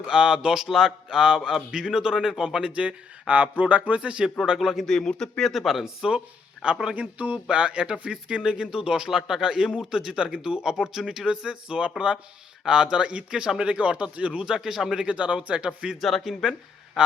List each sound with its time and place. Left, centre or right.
0.0 s speech: centre
4.4 s speech: centre
4.9 s speech: centre
5.5 s speech: centre
6.1 s speech: right
7.0 s a sound: right
7.3 s speech: right
14.4 s speech: centre
15.0 s speech: right
16.0 s speech: centre